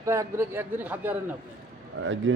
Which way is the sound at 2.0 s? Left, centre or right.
Right.